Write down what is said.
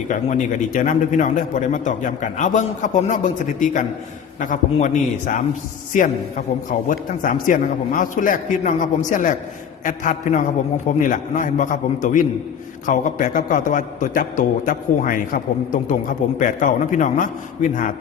กับงวดนี้ก็ดีใจน้ำด้วยพี่น้องเด้อบ่ได้มาตอกย้ำกันเอาเบิ้งครับผมเนาะเบิ้งสถิติกันนะครับผมงวดนี้สามเซียนครับผมเขาเบิดทั้งสามเซียนนะครับผมเอาชุดแรกพี่น้องครับผมเซียนแรกแอดพัดพี่น้องครับผมของผมนี่แหละเนาะเห็นบ่ครับผมตัววินเขาก็8กับ9แต่ว่าตัวจับตัวจับคู่ให้ครับผมตรงๆครับผม8 9เนาะพี่น้องเนาะวินหา